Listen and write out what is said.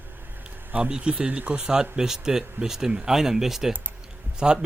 Abi 250 kod saat 5'te. 5'te mi? Aynen 5'te. Saat.